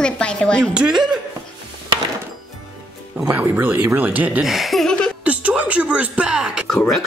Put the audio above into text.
By the way. You did? Oh, wow, he really did, didn't he? The Stormtrooper is back! Correct.